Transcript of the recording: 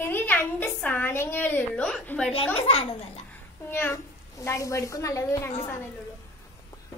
ഇനി രണ്ട് സാധനങ്ങളുള്ളൂ. രണ്ട് സാധനമൊന്നുമല്ല. ഞാൻ ഇവിടക്കും നല്ലത് രണ്ട് സാധനമല്ലേ ഉള്ളൂ.